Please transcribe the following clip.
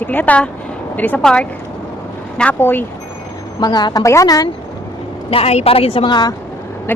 Bisikleta diri sa park, naapoy mga tambayanan na ay para gid sa mga.